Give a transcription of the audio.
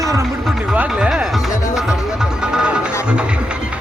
ಬಿಟ್ಬಿಟ್ಟು ನೀವು ಆಗ್ಲೇ.